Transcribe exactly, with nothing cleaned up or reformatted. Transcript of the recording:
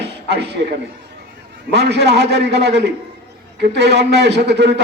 আসছি এখানে, মানুষের হাজারি গালাগালি, কিন্তু এই অন্যায়ের সাথে জড়িত।